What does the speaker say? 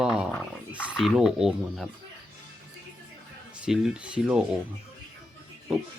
0 โอห์มก่อนครับ 0 โอห์ม ปุ๊บ